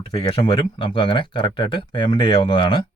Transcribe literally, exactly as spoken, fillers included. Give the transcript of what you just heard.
Notification വരും. നമുക്ക് അങ്ങനെ കറക്റ്റായിട്ട് പേയ്മെൻറ്റ് ചെയ്യാവുന്നതാണ്.